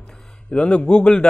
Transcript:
இது வந்து கூகுள்.